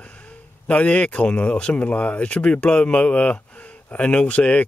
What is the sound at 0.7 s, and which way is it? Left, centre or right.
Speech, left.